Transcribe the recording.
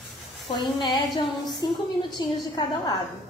Põe em média uns 5 minutinhos de cada lado.